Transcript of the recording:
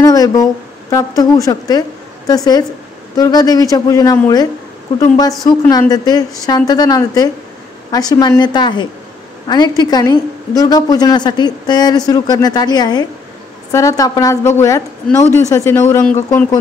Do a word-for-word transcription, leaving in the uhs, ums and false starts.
धनवैभव प्राप्त होऊ शकते. तसेच दुर्गादेवीच्या पूजनामुळे कुटुंबात सुख नांदते, शांतता नांदते अशी मान्यता आहे. अनेक ठिकाणी दुर्गापूजनासाठी तयारी सुरू करण्यात आली आहे. चला तर आपण आज बघूयात नऊ दिवसाचे नऊ रंग कोणकोणते.